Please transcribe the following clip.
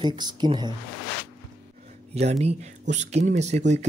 एक स्किन है, यानी उस स्किन में से कोई।